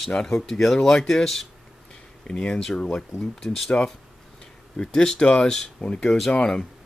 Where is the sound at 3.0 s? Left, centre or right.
Centre.